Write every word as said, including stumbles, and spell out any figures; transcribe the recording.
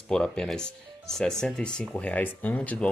Por apenas sessenta e cinco reais antes do